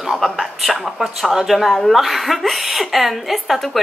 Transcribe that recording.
No vabbè, cioè, ma qua c'ha la gemella. È stato quello.